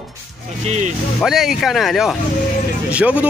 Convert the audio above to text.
Aqui. Olha aí, canalha, ó. Jogo do